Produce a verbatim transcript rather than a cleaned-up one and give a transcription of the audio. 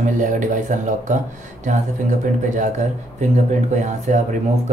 मिल जाएगा device unlock का, जहाँ से फिंगरप्रिंट पे जाकर फिंगरप्रिंट को यहाँ से आप रिमूव।